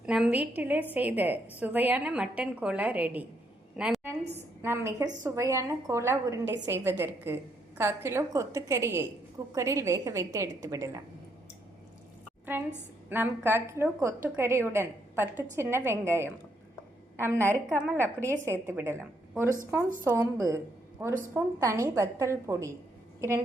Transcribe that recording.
நம் வீட்டிலே செய்த சுவையான mutton Cola ready. Friends, நாம் மிக சுவையான கோலா உருண்டை செய்வதற்கு 1/4 கிலோ கொத்துக்கறியை குக்கரில் வேக வைத்து எடுத்து விடலாம். ஃப்ரெண்ட்ஸ், நாம் 1/4 கிலோ கொத்துக்கறியுடன் 10 சின்ன வெங்காயம் நாம் நறுக்காமல் அப்படியே சேர்த்து விடலாம். ஒரு ஸ்பூன் சோம்பு, ஒரு ஸ்பூன் தனி வத்தல் பொடி, 2.